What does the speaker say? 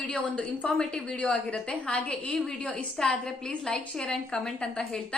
Video ಒಂದು informative video ಆಗಿರುತ್ತೆ. ಹಾಗೆ ಈ ವಿಡಿಯೋ ಇಷ್ಟ ಆದ್ರೆ please like, share and comment ಅಂತ ಹೇಳ್ತಾ.